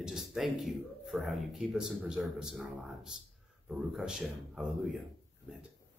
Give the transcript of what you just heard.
And just thank you for how you keep us and preserve us in our lives. Baruch Hashem. Hallelujah. Amen.